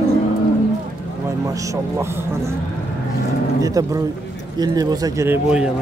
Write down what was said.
Voy, mashalloh, mana. Где-то 1.50 bo'lsa kerak bo'yi ham.